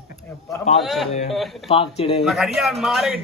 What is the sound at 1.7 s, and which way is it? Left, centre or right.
Speech, left.